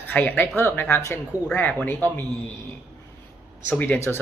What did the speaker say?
ใครอยากได้เพิ่มนะครับ เช่นคู่แรกวันนี้ก็มี สวีเดนเจอส